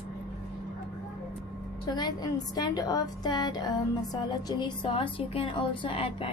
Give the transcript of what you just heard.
So guys, instead of that masala chili sauce, you can also add